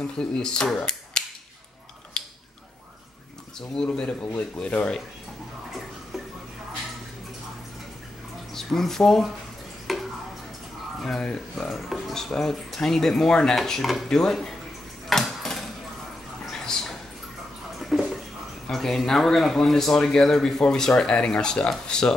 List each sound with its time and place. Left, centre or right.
0.0 s speech: centre
2.1 s scissors: centre
3.7 s speech: centre
8.5 s speech: centre
9.9 s tick: centre
11.0 s speech: centre
15.0 s a sound: centre
18.7 s speech: centre